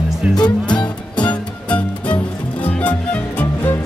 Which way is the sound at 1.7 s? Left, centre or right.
Centre.